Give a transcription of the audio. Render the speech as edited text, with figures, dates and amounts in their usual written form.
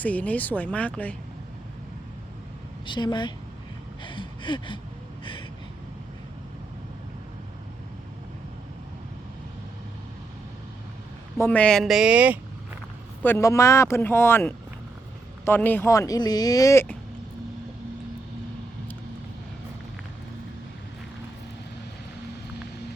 สีนี้สวยมากเลย ใช่ไหม บ่แม่นเด้ เพิ่นบ่มา เพิ่นฮ้อน ตอนนี้ฮ้อนอีหลี